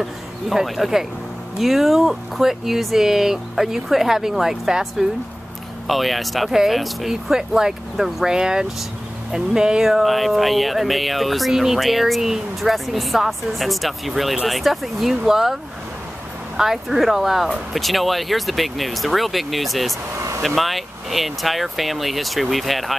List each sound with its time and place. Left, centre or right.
0.0 s speech: centre
9.8 s speech: centre
20.2 s vehicle: right
20.4 s speech: centre